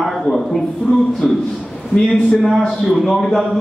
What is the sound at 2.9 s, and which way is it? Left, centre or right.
Speech, centre.